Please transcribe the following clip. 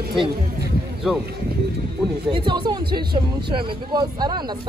Thing so woni sɛ. Nti ɔsɛ wɔn nkyerɛkyerɛ mu nkyerɛ me because I don't understand.